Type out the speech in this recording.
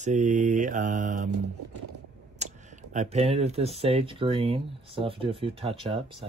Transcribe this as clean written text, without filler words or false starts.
See, I painted it this sage green, so I have to do a few touch-ups.